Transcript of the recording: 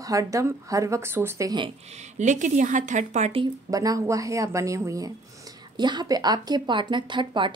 हरदम हर वक्त सोचते हैं, लेकिन यहाँ थर्ड पार्टी बना हुआ है या बनी हुई है। यहाँ पे आपके partner third party.